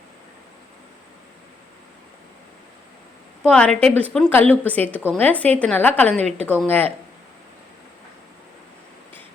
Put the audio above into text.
இப்போது 1/2 table spoon கல் உப்பு சேர்த்துக்கோங்க. சேர்த்து நல்லா கலந்து விட்டுக்கோங்க.